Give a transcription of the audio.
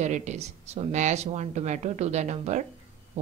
Here it is. So match one tomato to the number.